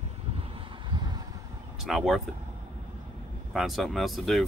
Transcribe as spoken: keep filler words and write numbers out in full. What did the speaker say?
It's not worth it. Find something else to do.